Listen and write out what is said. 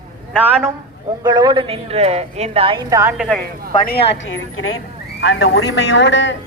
நானும் உங்களோடு நின்று இந்த 5 ஆண்டுகள் பணியாற்றி இருக்கிறேன். அந்த உரிமையோடு.